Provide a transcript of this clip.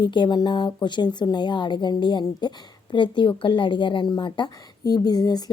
మీకు ఏమన్నా క్వశ్చన్స్ ఉన్నాయా అడగండి అంటే ప్రతి ఒక్కళ్ళు అడిగారనమాట. ఈ బిజినెస్లో.